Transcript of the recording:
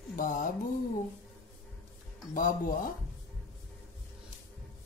బాబు బాబువా?